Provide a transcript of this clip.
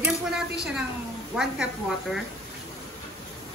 Lagyan po natin siya ng 1 cup water.